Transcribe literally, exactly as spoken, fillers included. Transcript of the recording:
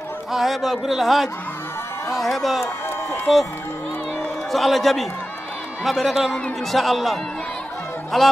Ha heeɓa Gurel Haaji, ha heeɓa foof. So Allah jaaɓi, maɓe réglano ɗum inchallah. Ala.